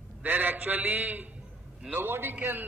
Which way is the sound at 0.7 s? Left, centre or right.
Right.